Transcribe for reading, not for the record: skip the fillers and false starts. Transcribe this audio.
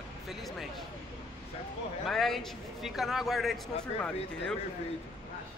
Infelizmente. Mas a gente fica no aguardo aí desconfirmado, entendeu? Perfeito.